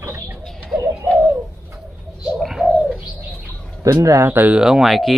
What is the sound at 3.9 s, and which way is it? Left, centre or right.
Speech, right.